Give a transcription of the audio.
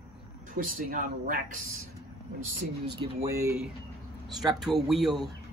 Twisting on racks when sinews give way, strapped to a wheel.